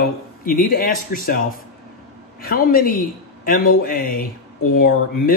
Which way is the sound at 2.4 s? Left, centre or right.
Left.